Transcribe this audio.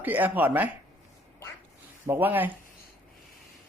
ที่ airport ไหม บอกว่าไง